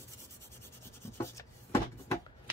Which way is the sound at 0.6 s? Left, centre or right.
Centre.